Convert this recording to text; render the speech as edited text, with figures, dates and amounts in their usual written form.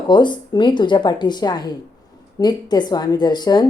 नकोस, मी तुझ्या पाठीशी आहे. नित्य स्वामी दर्शन.